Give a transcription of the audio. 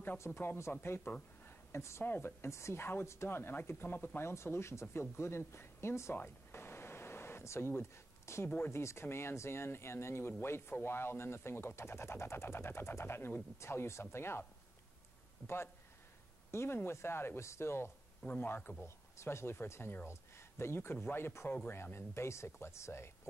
Out some problems on paper and solve it and see how it's done, and I could come up with my own solutions and feel good inside. So you would keyboard these commands in, and then you would wait for a while, and then the thing would go ta ta ta ta ta ta ta ta ta ta, and it would tell you something out. But even with that, it was still remarkable, especially for a 10-year-old, that you could write a program in BASIC, let's say.